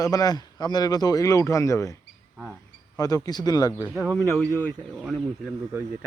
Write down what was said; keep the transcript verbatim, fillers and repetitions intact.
মানে আপনার এগুলো তো এগুলো উঠান যাবে। হ্যাঁ। হয়তো কিছুদিন লাগবে। এটা হবি না, ওই যে ওই অনেক বলছিলাম তো, ওই যে।